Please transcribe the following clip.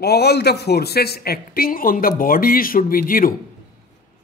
All the forces acting on the body should be zero.